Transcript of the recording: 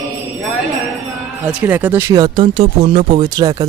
আজকের একাদশী অত্যন্ত পূর্ণ পবিত্র একাদশী।